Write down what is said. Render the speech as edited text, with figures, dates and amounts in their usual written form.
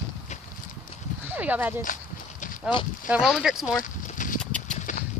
There we go, Badges. Oh, gotta roll the dirt some more.